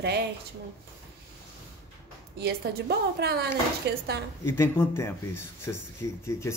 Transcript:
Empréstimo. E esse tá de boa pra lá, né? Acho que esse tá. E tem quanto tempo isso? Que